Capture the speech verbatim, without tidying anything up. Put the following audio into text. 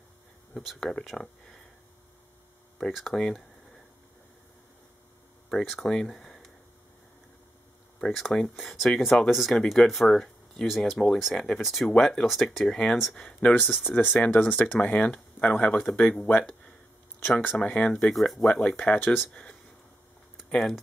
Oops, I grabbed a chunk. Breaks clean. Breaks clean. Breaks clean. So you can tell this is gonna be good for using as molding sand. If it's too wet, it'll stick to your hands. Notice this, the sand doesn't stick to my hand. I don't have like the big wet chunks on my hand, big wet like patches. And